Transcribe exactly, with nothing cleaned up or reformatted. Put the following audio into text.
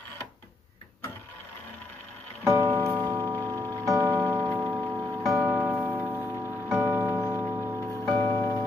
(no speech)